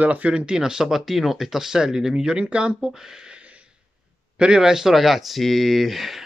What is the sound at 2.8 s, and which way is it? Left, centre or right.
Speech, centre.